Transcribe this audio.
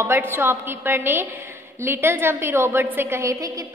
Robert shopkeeper ने little jumpy Robert से कहे थे कि।